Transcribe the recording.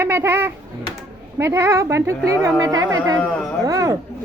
แม่แท้ แม่แท้ บันทึกคลิปอยู่ แม่แท้ แม่แท้